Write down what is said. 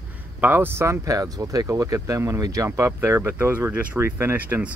Bow sun pads, we'll take a look at them when we jump up there, but those were just refinished in